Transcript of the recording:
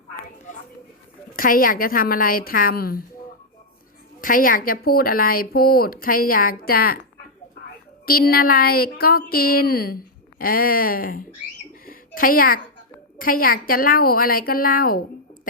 ใครอยากจะทำอะไรทำ ใครอยากจะพูดอะไรพูด ใครอยากจะ กินอะไรก็กิน เออ ใครอยากจะเล่าอะไรก็เล่า